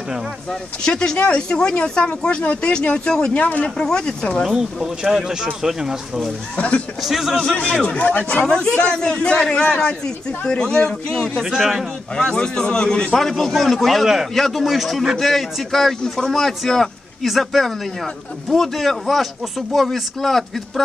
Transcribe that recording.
Щотижня, сьогодні, от саме кожного тижня, оцього дня вони проводяться у вас? Ну, виходить, що сьогодні у нас проведено. Всі зрозуміли. А у вас є якась книга реєстрації цих перевірок? Ну, тобто, Звичайно. Пане полковнику, я думаю, що людей цікавить інформація і запевнення. Буде ваш особовий склад відправлений.